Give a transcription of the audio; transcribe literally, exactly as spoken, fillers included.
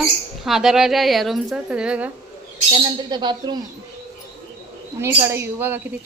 हा दरवाजा आहे या रूमचा, तर हे बघा. त्यानंतर इथं बाथरूम आणि इकडे व्ह्यू बघा किती.